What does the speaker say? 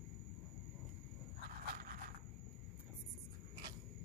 (no speech)